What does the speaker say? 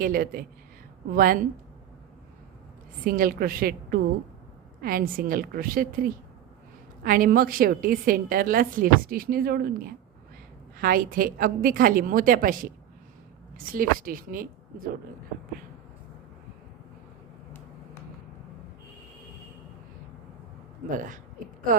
केले होते. 1 single crochet, 2 and single crochet 3. आणि मग शेवटी सेंटरला स्लिप स्टिचने जोडून घ्या. हा इथे अगदी खाली मोत्यापाशी स्लिप स्टिचने जोडून घ्या. बघा इतकं.